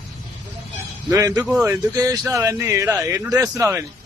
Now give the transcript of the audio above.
నువ్వు ఎందుకు చేసినావు అవన్నీ? ఏడు చేస్తున్నావు అవన్నీ?